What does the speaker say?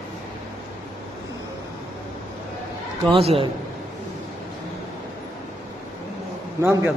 कहाँ से आए? नाम क्या?